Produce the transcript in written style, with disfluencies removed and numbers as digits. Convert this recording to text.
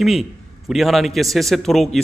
힘이 우리 하나님께 세세토록.